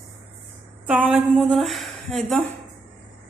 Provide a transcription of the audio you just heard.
আসসালামু আলাইকুম বন্ধুরা, এই তো।